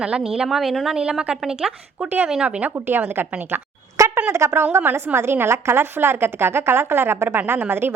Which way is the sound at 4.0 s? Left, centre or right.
Right.